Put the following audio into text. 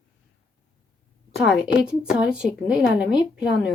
Tarih, eğitim tarih şeklinde ilerlemeyi planlıyorum.